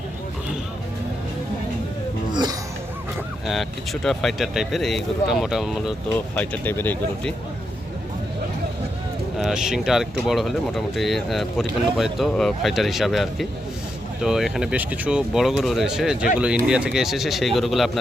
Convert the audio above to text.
কিছুটা ফাইটার টাইপের এই গরুটা, মূলত ফাইটার টাইপের এই গরুটি। শিংটা আরেকটু বড় হলে মোটামুটি পরিপূর্ণ পাইতো ফাইটার হিসাবে আর কি। তো এখানে বেশ কিছু বড় গরু রয়েছে যেগুলো ইন্ডিয়া থেকে এসেছে, সেই গরুগুলো আপনার।